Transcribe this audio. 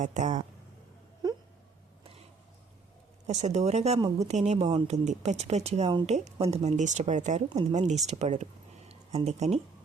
తర్వాత కాస్త దూరగా మగ్గుతేనే బాగుంటుంది. పచ్చి పచ్చిగా ఉంటే కొంతమంది ఇష్టపడతారు, కొంతమంది ఇష్టపడరు. అందుకని.